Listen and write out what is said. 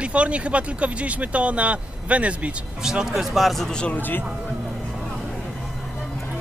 Kalifornii chyba tylko widzieliśmy to na Venice Beach. W środku jest bardzo dużo ludzi.